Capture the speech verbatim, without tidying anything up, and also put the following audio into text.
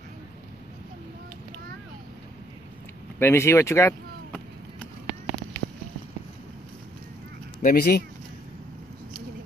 Let me see what you got. Let me see.